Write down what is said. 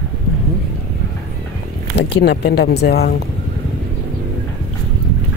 Lakini napenda mzee wangu.